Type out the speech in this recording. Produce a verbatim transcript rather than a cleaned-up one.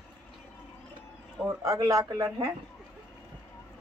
और अगला कलर है।